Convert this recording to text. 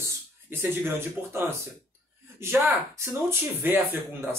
Isso é de grande importância. Já se não tiver a fecundação,